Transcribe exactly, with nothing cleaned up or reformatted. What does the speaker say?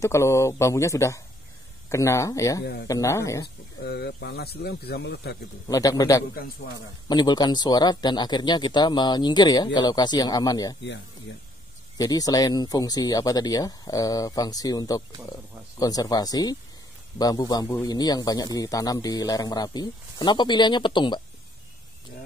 Itu kalau bambunya sudah kena ya, ya kena ya. Eh, panas itu kan bisa meledak itu. Meledak-meledak. Menimbulkan suara. Menimbulkan suara dan akhirnya kita menyingkir ya, ya ke lokasi yang aman ya. Iya, iya. Jadi selain fungsi apa tadi ya, eh, fungsi untuk konservasi, konservasi bambu-bambu ini yang banyak ditanam di lereng Merapi. Kenapa pilihannya petung, Mbak? Ya,